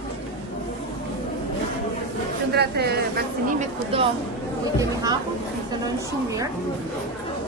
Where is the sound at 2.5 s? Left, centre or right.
Right.